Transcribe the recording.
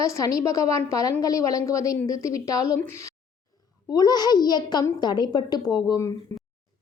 சனி பகவான் பலன்களை வழங்குவதை நிறுத்திவிட்டாலும் உலக இயக்கம் தடைப்பட்டு போகும்.